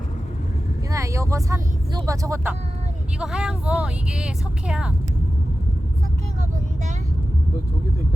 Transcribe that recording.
유나야, 이거 산 이거 봐, 적었다. 이거 하얀 거 이게 석회야. 석회가 뭔데? 너 저기서.